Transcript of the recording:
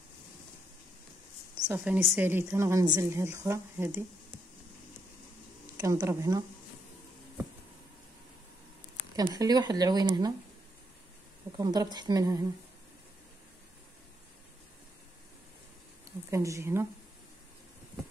صافي راني ساليت. أنا غنزل لهاد الأخرى هادي، كنضرب هنا، كنخلي واحد العوينة هنا وكنضرب تحت منها هنا، وكنجي هنا.